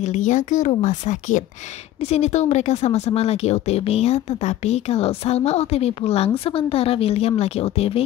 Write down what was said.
Lilia ke rumah sakit. Di sini tuh mereka sama-sama lagi OTW ya, tetapi kalau Salma OTW pulang sementara William lagi OTW.